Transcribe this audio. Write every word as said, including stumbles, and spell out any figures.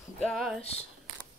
Gosh.